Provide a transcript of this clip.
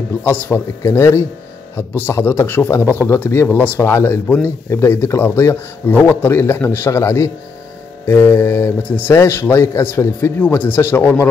بالاصفر الكناري. هتبص حضرتك شوف أنا بدخل دلوقتي بيه بالاصفر على البني، يبدا يديك الأرضية اللي هو الطريق اللي إحنا نشتغل عليه. ما تنساش like أسفل الفيديو، ما تنساش لو أول مرة.